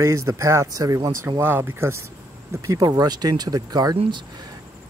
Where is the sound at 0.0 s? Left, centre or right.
Right.